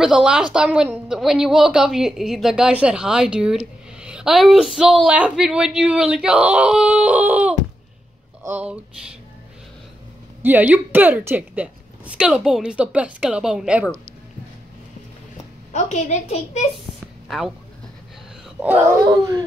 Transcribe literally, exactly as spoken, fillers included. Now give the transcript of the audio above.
The last time when when you woke up, you, he, the guy said, "Hi, dude." I was so laughing when you were like, "Oh, ouch." Yeah, you better take that. Skelebone is the best Skelebone ever. Okay, then take this. Ow. Oh.